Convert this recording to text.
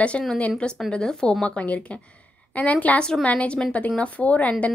Lesson வந்து enclose பண்ணுறது வந்து 4 மார்க் வாங்கியிருக்கேன். And then class room management பார்த்தீங்கன்னா 4 அண்ட் then.